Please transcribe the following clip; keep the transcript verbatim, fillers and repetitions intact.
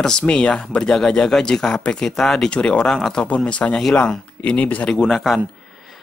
Resmi ya, berjaga-jaga jika H P kita dicuri orang ataupun misalnya hilang. Ini bisa digunakan.